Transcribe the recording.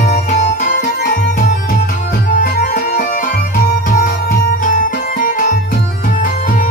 (no speech)